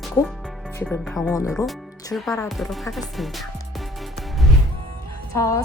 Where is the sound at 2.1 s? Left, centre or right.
Centre.